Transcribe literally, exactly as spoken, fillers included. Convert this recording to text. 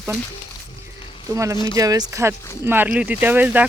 पण तुम्हाला मी ज्यावेळेस खात मारली होती त्यावेळेस दाख.